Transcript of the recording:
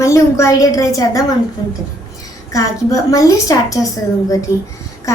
మళ్ళీ ఇంకో idea try చేద్దాం అనుకుంటుంది. కాకి మళ్ళీ స్టార్ట్ చేస్తుంది ఇంకోటి.